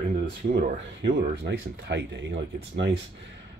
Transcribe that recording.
Into this humidor. Humidor is nice and tight, eh? Like, it's nice.